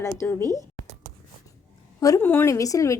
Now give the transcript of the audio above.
தூவி ஒரு 3 விசில்.